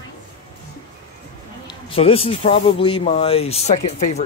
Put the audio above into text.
So this is probably my second favorite.